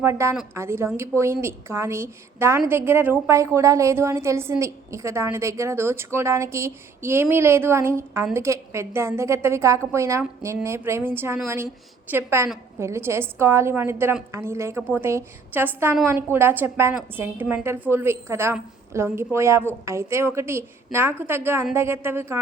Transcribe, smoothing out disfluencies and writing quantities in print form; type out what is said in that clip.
పడ్డాను. అది లొంగిపోయింది. కానీ దాని దగ్గర రూపాయి కూడా లేదు అని తెలిసింది. ఇక దాని దగ్గర దోచుకోవడానికి ఏమీ లేదు అని, అందుకే పెద్ద అందగత్తెవి కాకపోయినా నిన్నే ప్రేమించాను అని చెప్పాను. పెళ్లి చేసుకోవాలి మనిద్దరం అని, లేకపోతే చస్తాను అని కూడా చెప్పాను. సెంటిమెంటల్ ఫూల్వి కదా, లొంగిపోయావు. అయితే ఒకటి, నాకు తగ్గ అందగత్తెవి.